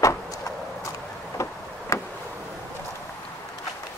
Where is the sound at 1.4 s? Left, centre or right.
Left.